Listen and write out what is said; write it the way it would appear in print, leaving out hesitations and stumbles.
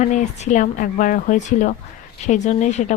এখানে এসেছিলাম একবার, হয়েছিল, সেই জন্যই সেটা।